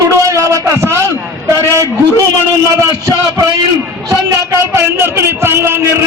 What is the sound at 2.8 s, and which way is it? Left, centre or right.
Speech, right.